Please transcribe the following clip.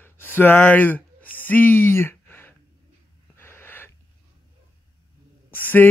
Side C.